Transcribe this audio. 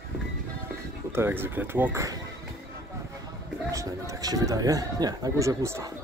Tutaj jak zwykle tłok. Przynajmniej tak się wydaje. Nie, na górze pusto.